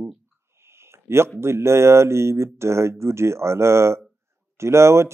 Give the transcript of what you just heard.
Yaqdi layaali bitahajjudi ala tilaawati.